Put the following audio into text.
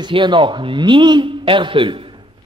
Bisher noch nie erfüllt.